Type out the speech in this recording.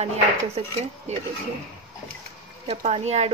पानी ऐड कर सकते हैं। ये देखिए, यह पानी ऐड।